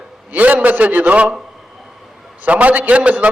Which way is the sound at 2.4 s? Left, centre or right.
Right.